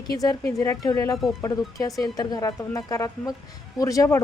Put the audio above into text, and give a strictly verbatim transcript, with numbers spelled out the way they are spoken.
की जर पिंजऱ्यात ठेवलेला पोपट दुःखी असेल तर घरात नकारात्मक ऊर्जा वाढ.